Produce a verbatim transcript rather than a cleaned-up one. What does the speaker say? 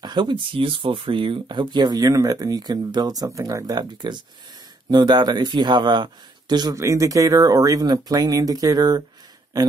I hope it's useful for you. I hope you have a Unimat and you can build something like that, because no doubt that if you have a digital indicator or even a plain indicator and